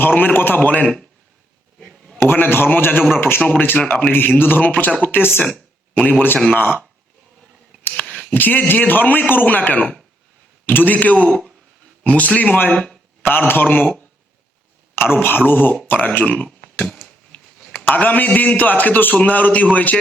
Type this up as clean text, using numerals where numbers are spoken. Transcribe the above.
ধর্মের কথা বলেন, ওখানে ধর্মযাজকরা প্রশ্ন করেছিলেন, আপনি কি হিন্দু ধর্ম প্রচার করতে এসেছেন? উনি বলেছেন না। যে যে ধর্মই করুক না কেন, যদি কেউ মুসলিম হয় তার ধর্ম আরো ভালো হোক করার জন্য। আগামী দিন তো আজকে তো সন্ধ্যা আরতি হয়েছে।